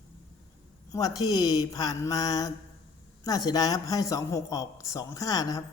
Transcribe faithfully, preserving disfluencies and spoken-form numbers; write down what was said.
งวดที่ผ่านมา น่าเสียดายครับให้ สองหก ออก สองห้า นะครับ